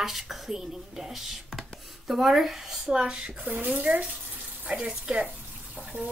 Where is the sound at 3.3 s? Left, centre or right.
Right.